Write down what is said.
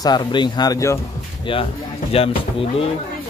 Pasar Beringharjo ya, jam 10.